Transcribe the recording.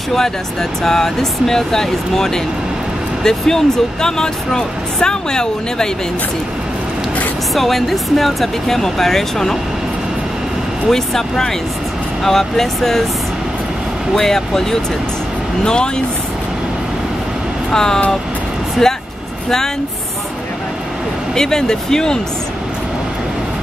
Assured us that this smelter is modern. The fumes will come out from somewhere we'll never even see. So when this smelter became operational, we surprised. Our places were polluted. Noise, plants, even the fumes.